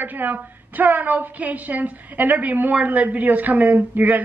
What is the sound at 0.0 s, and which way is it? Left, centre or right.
A woman's voice, right.